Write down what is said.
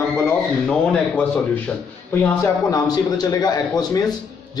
Example of non aqueous solution. तो यहां से आपको नाम से पता चलेगा, एक्वस मींस।